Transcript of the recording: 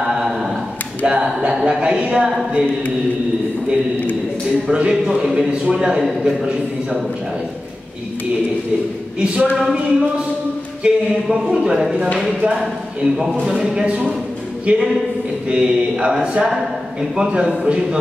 La caída del proyecto en Venezuela, del proyecto iniciado por Chávez. Y son los mismos que en el conjunto de Latinoamérica, en el conjunto de América del Sur, quieren avanzar en contra de un proyecto.